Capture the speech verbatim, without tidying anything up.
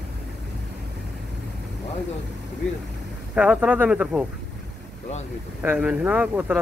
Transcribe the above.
وايد كبير. هذا ثلاثة متر فوق. ثلاثة متر. من هناك وثلاثة.